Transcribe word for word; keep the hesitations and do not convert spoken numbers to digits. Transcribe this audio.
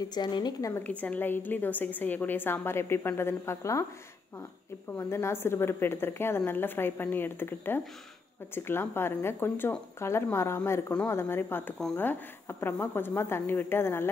Kitchen. இன்றைக்கி நம்ம கிச்சனில் இட்லி தோசைக்கு செய்யக்கூடிய சாம்பார் எப்படி பண்ணுறதுன்னு பார்க்கலாம். இப்போ வந்து நான் சிறுபருப்பு எடுத்திருக்கேன். அதை நல்லா ஃப்ரை பண்ணி எடுத்துக்கிட்டு வச்சுக்கலாம். பாருங்கள், கொஞ்சம் கலர் மாறாமல் இருக்கணும், அதை மாதிரி பார்த்துக்கோங்க. அப்புறமா கொஞ்சமாக தண்ணி விட்டு அதை நல்லா